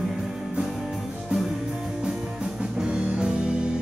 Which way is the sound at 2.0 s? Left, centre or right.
Centre.